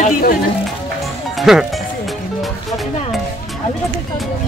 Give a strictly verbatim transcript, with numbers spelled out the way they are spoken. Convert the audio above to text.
Dito na. Kasi, kinuha na. Halika dito.